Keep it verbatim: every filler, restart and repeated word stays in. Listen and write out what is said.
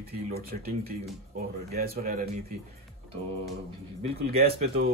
थी, load shedding थी और गैस वगैरह नहीं थी, तो बिल्कुल गैस पे तो।